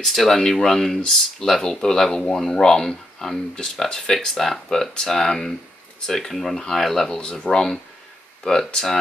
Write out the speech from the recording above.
It still only runs the level 1 ROM. I'm just about to fix that, but so it can run higher levels of ROM. But